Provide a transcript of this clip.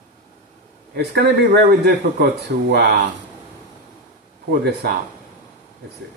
It's going to be very difficult to pull this out.